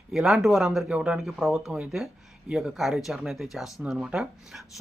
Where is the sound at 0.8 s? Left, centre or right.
Centre.